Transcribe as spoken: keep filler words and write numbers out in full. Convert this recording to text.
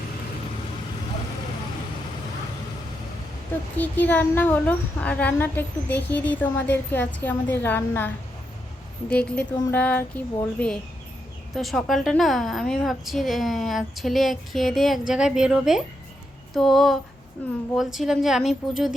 তো কি কি রান্না হলো আর রান্নাটা একটু দেখিয়ে দিই তোমাদেরকে। আজকে আমাদের রান্না দেখলে তোমরা আর কি বলবে। তো সকালটা না আমি ভাবছি ছেলে খেয়ে দিয়ে এক জায়গায় বেরোবে, তো বলছিলাম যে আমি পুজো।